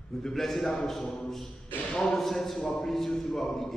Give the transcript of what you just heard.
With the blessed apostles and all the saints who have pleased you throughout the